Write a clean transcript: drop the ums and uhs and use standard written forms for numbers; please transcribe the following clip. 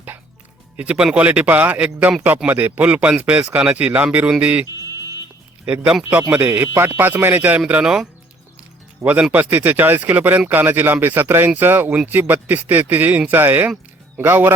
हिची पण क्वालिटी पहा, एकदम टॉपमध्ये, फुल पंच फेस, कानाची लांबी रुंदी एकदम टॉपमध्ये. ही पाट 5 महिन्याची आहे मित्रांनो. वजन 35 ते 40 किलोपर्यंत, कानाची लांबी 17 इंच, उंची 32 ते 33 इंच आहे. गाव.